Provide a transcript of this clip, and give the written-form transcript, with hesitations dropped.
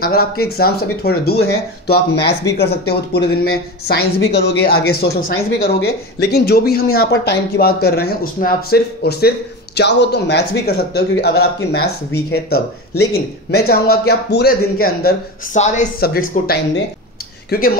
अगर आपके एग्जाम्स अभी थोड़े दूर हैं तो आप मैथ्स भी कर सकते हो पूरे दिन में, साइंस भी करोगे, आगे सोशल साइंस भी करोगे, लेकिन जो भी हम यहाँ पर टाइम की बात कर रहे हैं उसमें आप सिर्फ और सिर्फ चाहो तो मैथ्स भी कर सकते हो, क्योंकि अगर आपकी मैथ्स वीक है तब। लेकिन मैं चाहूँगा कि आप पूरे दिन के अंदर सारे सब्जेक्ट्स को टाइम दें, क्योंकि।